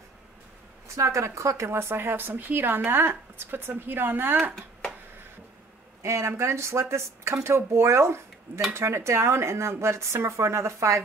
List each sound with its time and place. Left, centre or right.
0.9 s speech: right
6.0 s speech: right